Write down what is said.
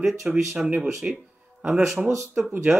ছবির সামনে বসে আমরা সমস্ত পূজা।